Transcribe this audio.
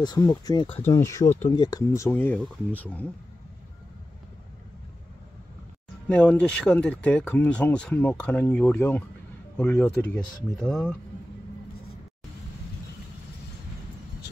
삽목 중에 가장 쉬웠던 게 금송이에요. 금송. 네, 언제 시간 될 때 금송 삽목하는 요령 올려드리겠습니다.